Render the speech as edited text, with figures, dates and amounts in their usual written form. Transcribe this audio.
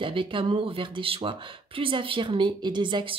Avec amour vers des choix plus affirmés et des actions.